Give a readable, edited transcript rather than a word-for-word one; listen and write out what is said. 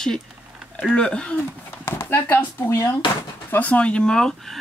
La casse pour rien. De toute façon, il est mort.